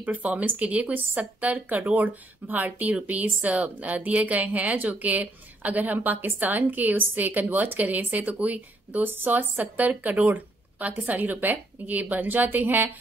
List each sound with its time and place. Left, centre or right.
0.0 s speech: right